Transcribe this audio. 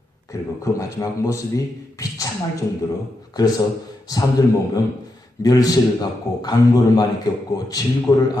그리고 그 마지막 모습이 비참할 정도로, 그래서 3절 보면 멸시를 받고 강고를 많이 겪고 질고를.